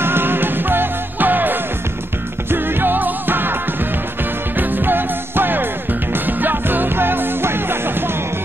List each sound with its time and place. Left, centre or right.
0.0 s music: right
4.6 s music: right